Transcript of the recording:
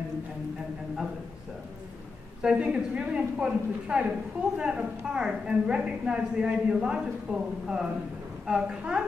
and others. So I think it's really important to try to pull that apart and recognize the ideological context.